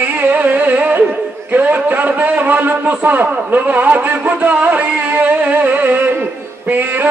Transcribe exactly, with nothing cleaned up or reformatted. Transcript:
کیوں چڑھدے ول تساں نماز گزاری اے؟ پیر۔